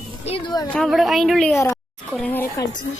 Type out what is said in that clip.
അവിടെ അതിന്റെ ഉള്ളിൽ കയറാം. കുറേ നേരം കളിച്ചു.